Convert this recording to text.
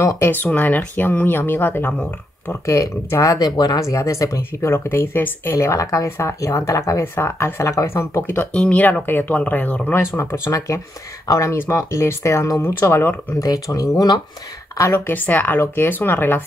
No es una energía muy amiga del amor, porque ya de buenas, ya desde el principio lo que te dice es eleva la cabeza, levanta la cabeza, alza la cabeza un poquito y mira lo que hay a tu alrededor. No es una persona que ahora mismo le esté dando mucho valor, de hecho ninguno, a lo que sea, a lo que es una relación.